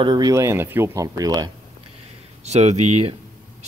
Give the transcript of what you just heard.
Relay and the fuel pump relay. So the